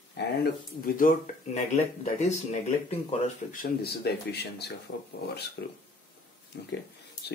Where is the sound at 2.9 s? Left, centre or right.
Left.